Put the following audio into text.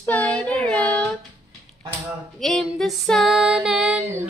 Spider out in the sun and